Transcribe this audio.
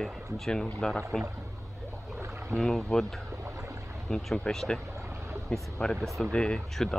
Genul, dar acum nu văd niciun pește. Mi se pare destul de ciudat.